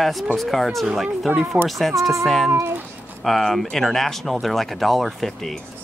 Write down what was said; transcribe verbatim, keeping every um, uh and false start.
S, postcards are like thirty-four cents to send. Um, international, they're like a dollar fifty.